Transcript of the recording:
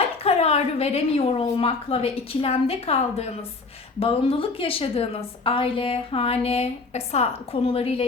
Kararı veremiyor olmakla ve ikilemde kaldığınız, bağımlılık yaşadığınız aile, hane konularıyla.